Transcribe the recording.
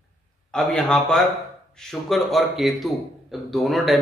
अब यहाँ पर शुक्र और केतु जब दोनों।